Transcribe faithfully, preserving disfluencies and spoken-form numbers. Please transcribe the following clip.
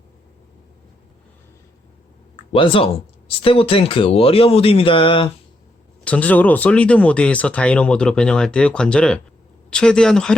완성! 스테고탱크 워리어 모드입니다. 전체적으로 solid 모드에서 다이노 모드로 변형할 때의 관절을 최대한 활용